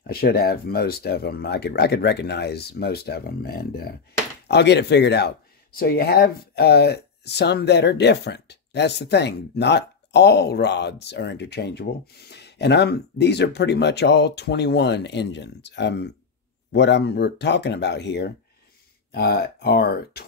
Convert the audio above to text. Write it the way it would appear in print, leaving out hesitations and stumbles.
I should have most of them. I could recognize most of them, and I'll get it figured out. So you have some that are different. That's the thing. Not all rods are interchangeable. And these are pretty much all 21 engines. What I'm talking about here are